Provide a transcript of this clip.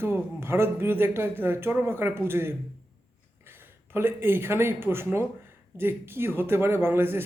ভারত বিরোধী একটা চরম আকারে পৌঁছে যাবে। ফলে এইখানেই প্রশ্ন যে কি হতে পারে বাংলাদেশের।